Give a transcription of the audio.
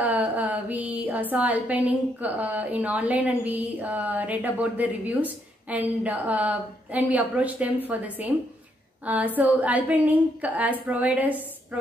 We saw Alpine Inc. In online and we read about the reviews and we approached them for the same. So Alpine Inc. has provided